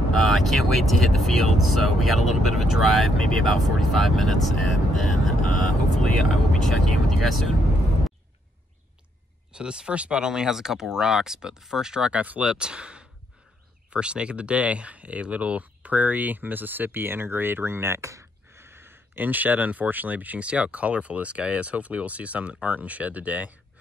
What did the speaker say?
I can't wait to hit the field, so we got a little bit of a drive, maybe about 45 minutes, and then hopefully I will be checking in with you guys soon. So this first spot only has a couple rocks, but the first rock I flipped, first snake of the day, a little Prairie Mississippi intergrade ringneck. In shed, unfortunately, but you can see how colorful this guy is. Hopefully we'll see some that aren't in shed today.